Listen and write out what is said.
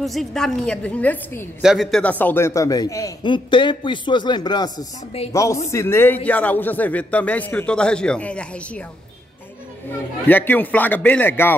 Inclusive da minha, dos meus filhos. Deve ter da Saldanha também. É. Um Tempo e Suas Lembranças. Valcinei de Araújo Azevedo, também é escritor da região. É, da região. E aqui um flagra bem legal.